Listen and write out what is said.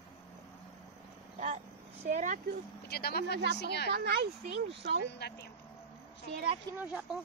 Será que no Podia dar uma foto assim, Japão tá nascendo o sol? Não dá tempo. Será que no Japão